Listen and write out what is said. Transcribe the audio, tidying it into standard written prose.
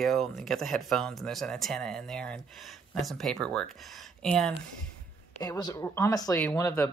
And you get the headphones, and there's an antenna in there, and some paperwork. And it was honestly one of the